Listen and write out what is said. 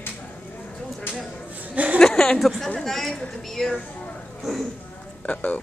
Don't remember. Saturday night with the beer. Uh-oh.